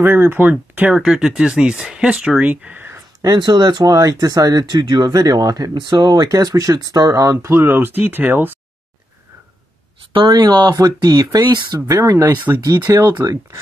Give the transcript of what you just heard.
Very important character to Disney's history, and so that's why I decided to do a video on him. So I guess we should start on Pluto's details. Starting off with the face, very nicely detailed.